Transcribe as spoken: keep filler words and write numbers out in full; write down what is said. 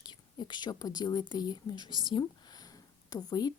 Якщо поділити їх між усім, то вийде.